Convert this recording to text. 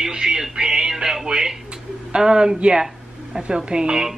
You feel pain that way? Yeah, I feel pain.